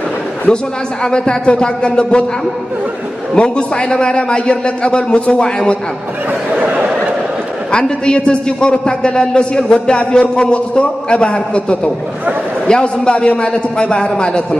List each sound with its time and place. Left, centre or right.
0.5 s a man's voice: left
3.3 s a man's voice: left
6.6 s a sound: right
7.7 s a man's voice: left